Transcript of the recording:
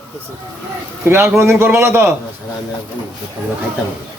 তুমি আর কোনোদিন করবে না তো? স্যার, আমি আর কোনো খাইতাম না।